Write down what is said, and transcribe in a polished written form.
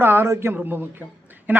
ஆரோக்கியம் ரொம்ப முக்கியம். ஏன்னா